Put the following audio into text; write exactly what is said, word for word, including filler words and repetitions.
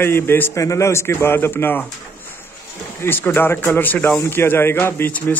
ये base panel है, उसके बाद अपना इसको डार्क कलर से डाउन किया जाएगा, बीच में।